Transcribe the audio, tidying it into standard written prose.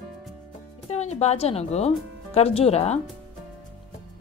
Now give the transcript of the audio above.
ಇತ್ತೆ ಒಂಜಿ ಬಾಜನಗು ಖರ್ಜೂರ.